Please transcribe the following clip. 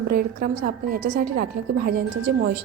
Bread crumbs आपण याच्यासाठी टाकलं की भाज्यांचं जे मॉइश्चर.